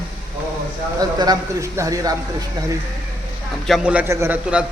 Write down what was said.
तर रामकृष्ण हरी, रामकृष्ण हरी. आमच्या मुलाच्या घरातून आज.